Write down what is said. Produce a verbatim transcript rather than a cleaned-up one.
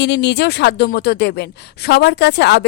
তিনি নিজেও সাধ্যমতো দেবেন। সবার কাছে।